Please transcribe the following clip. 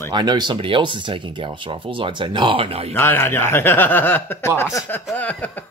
I know somebody else is taking Gauss rifles. I'd say, no, no, you can't. No. But.